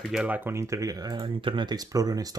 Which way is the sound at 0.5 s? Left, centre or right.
Right.